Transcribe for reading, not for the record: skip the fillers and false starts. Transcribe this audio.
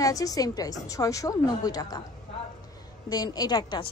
আছে same price 690 টাকা। দেন এটা একটা আছে।